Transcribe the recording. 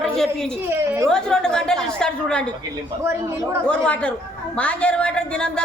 చెప్పింది. రోజు 2 గంటలు ఇస్తాడు చూడండి. Bore water, Manjeru water దినం.